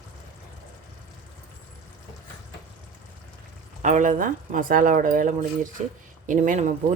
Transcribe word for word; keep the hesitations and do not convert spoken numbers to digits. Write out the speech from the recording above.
அவ்வளோதான், மசாலாவோட வேலை முடிஞ்சிருச்சு. இனிமேல் நம்ம பூரி.